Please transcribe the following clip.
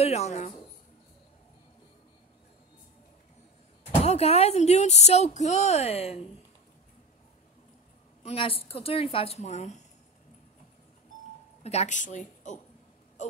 Put it on now. Oh, guys, I'm doing so good. Oh, guys, Colt 35 tomorrow. Like, actually. Oh.